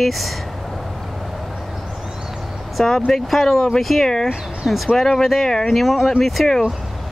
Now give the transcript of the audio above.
It's all big puddle over here, and it's wet over there, and you won't let me through.